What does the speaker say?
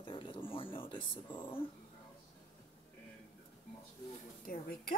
They're a little more noticeable. There we go.